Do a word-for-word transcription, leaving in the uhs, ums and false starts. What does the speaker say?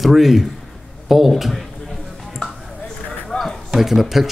Three, Bolt. Making a picture.